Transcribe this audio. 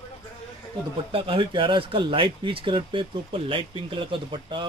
तो दुपट्टा काफ़ी प्यारा है इसका, light peach colour पे proper light pink colour का दुपट्टा।